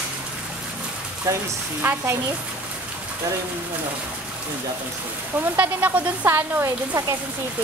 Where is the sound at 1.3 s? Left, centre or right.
Right.